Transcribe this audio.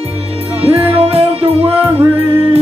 You don't have to worry.